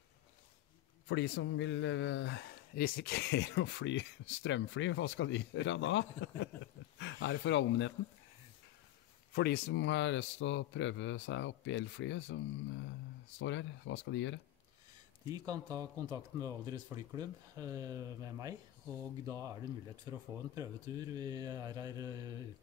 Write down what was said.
For de som vil risikere å fly strømfly, hva skal de gjøre da? Er det for allmennheten? For de som har lyst til å prøve seg opp i elflyet som står her, hva skal de gjøre? De kan ta kontakt med Valdres Flyklubb, med meg, og da er det mulighet for å få en prøvetur. Vi er her.